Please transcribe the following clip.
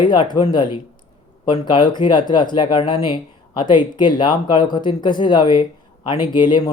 आठवण झाली. पण काळोखी रात्र असल्याकारणाने आता इतके लांब काळोखातून कसे जावे आणि गेले.